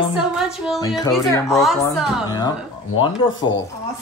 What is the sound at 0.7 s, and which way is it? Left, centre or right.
Speech, centre.